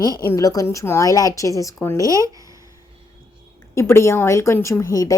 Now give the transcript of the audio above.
ఇందులో కొంచెం oil add చేసేసుకోండి. ఇప్పుడు ఈ ఆయిల్ కొంచెం హీట్.